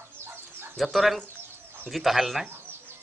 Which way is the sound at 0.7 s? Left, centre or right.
Centre.